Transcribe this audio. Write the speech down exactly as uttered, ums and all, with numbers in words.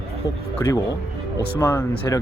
혹 그리고 오스만 세력.